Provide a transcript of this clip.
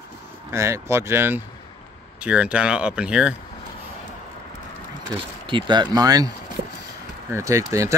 And it plugs in to your antenna up in here. Just keep that in mind. We're gonna take the antenna.